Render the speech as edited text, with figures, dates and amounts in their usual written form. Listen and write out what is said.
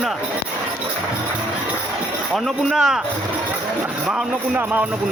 অন্নপূর্ণা, মা অন্নপূর্ণা, মা অন্নপূর্ণা।